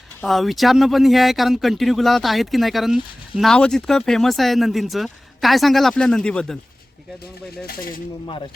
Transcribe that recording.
विचारणं पण हे आहे, कारण कंटिन्यू गुलालात आहेत की नाही, कारण नावच इतकं फेमस आहे नंदींचं. काय सांगाल आपल्या नंदीबद्दल? ठीक आहे, दोन बैल सगळे महाराष्ट्र.